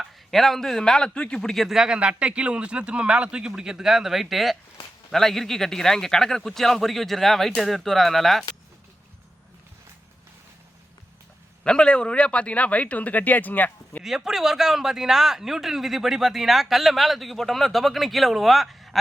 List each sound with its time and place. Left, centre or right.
0.0 s speech: centre
11.6 s a man's voice: centre
14.0 s speech: centre